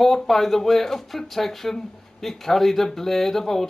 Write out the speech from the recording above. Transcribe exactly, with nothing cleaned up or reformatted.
By the way of protection, he carried a blade about.